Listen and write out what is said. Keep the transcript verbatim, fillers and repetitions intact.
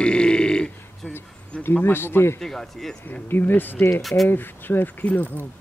Die müsste, die müsste elf, zwölf Kilo haben.